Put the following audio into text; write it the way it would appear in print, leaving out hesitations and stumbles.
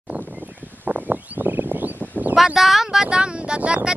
Badam badam dadaka.